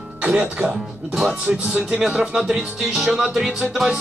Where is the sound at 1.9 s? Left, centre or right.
Centre.